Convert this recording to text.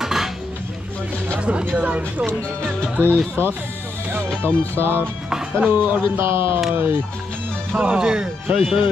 चाहिँ सस तमसार। हेलो अरविन्द दाई।